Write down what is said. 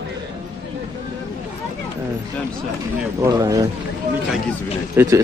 Wallah.